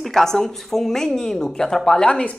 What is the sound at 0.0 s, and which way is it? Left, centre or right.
Speech, centre.